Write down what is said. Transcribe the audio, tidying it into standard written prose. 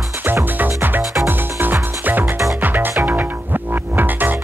(no speech)